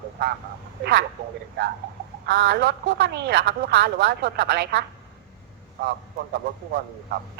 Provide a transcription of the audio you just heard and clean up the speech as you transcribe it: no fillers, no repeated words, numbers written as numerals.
ตรงข้ามครับไปบวกตรงเลนกลาง รถคู่กรณีเหรอคะคุณลูกค้าหรือว่าชนกับอะไรคะ ชนกับรถคู่กรณีครับ